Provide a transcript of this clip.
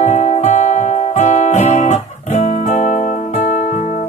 (no speech)